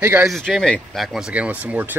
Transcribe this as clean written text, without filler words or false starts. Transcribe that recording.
Hey guys, it's Jamie, back once again with some more tips.